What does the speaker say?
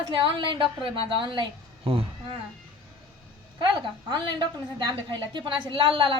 Online doctor आहे माझा, online. हा, कळलं का? ऑनलाईन डॉक्टर सांगते आंबे खायला, ते पण असे लाल लाल.